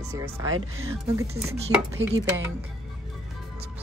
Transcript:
Side. Look at this cute piggy bank. It's